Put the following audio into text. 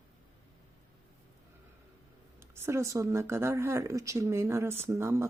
Sıra sonuna kadar her 3 ilmeğin arasından